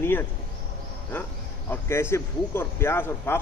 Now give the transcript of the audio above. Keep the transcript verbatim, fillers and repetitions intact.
थी, हाँ? और कैसे भूख और प्यास और।